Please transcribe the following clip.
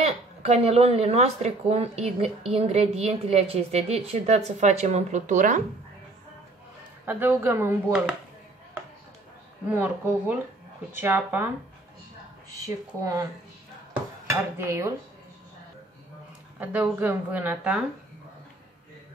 Canelonele noastre cu ingredientele acestea. Deci, dați să facem umplutura. Adăugăm în bol morcovul cu ceapa și cu ardeiul. Adăugăm vânata.